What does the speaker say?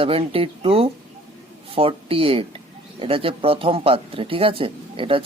72 48, এটা হচ্ছে প্রথম পাত্রে, ঠিক আছে? এটা।